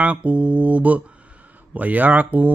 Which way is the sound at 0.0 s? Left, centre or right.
Right.